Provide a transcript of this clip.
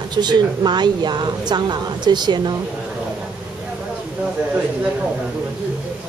就是蚂蚁啊、蟑螂啊这些呢。